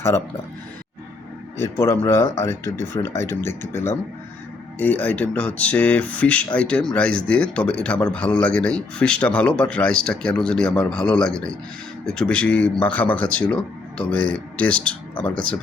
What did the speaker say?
খারাপ না। এরপর আমরা আরেকটা ডিফারেন্ট আইটেম দেখতে পেলাম। এই আইটেমটা হচ্ছে fish item rice দিয়ে, তবে এটা আমার ভালো লাগে নাই। ফিশটা ভালো, বাট রাইসটা কেন জানি আমার ভালো লাগে নাই, একটু বেশি মাখা মাখা ছিল, তবে টেস্ট আমার কাছে।